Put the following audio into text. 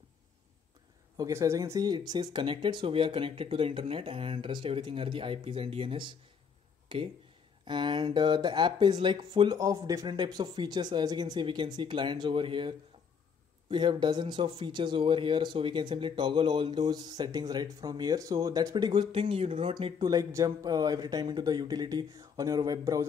Okay, so as you can see, it says connected. So we are connected to the internet, and rest everything are the IPs and DNS. Okay, and the app is like full of different types of features. As you can see, we can see clients over here. We have dozens of features over here, so we can simply toggle all those settings right from here. So that's pretty good thing. You do not need to like jump every time into the utility on your web browser.